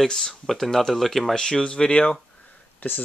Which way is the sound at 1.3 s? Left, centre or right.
Centre.